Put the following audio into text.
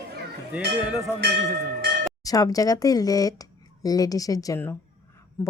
দেরি হলো সব লেডিসের জন্য। সব জায়গাতেই লেট লেডিসের জন্য।